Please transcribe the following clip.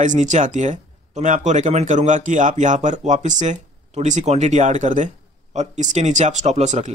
Price नीचे आती है तो मैं आपको रेकमेंड करूंगा कि आप यहाँ पर वापस से थोड़ी सी क्वांटिटी ऐड कर दें और इसके नीचे आप स्टॉप लॉस रख लें।